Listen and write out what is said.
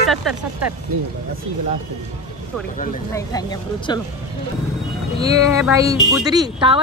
70 70 नहीं 80 लास्ट। थोड़ी नहीं खाएंगे अमरूद। चलो तो ये है भाई गुदरी टावर।